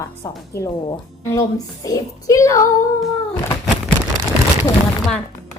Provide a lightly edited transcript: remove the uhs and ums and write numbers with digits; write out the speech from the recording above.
2 กิโลลม 10 กิโล ถุงละประมาณ